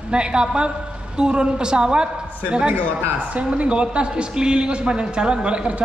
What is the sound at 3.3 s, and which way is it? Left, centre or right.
A man's voice, right.